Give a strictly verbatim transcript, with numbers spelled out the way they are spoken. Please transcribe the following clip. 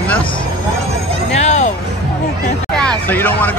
This? No. Yes. So you don't want to go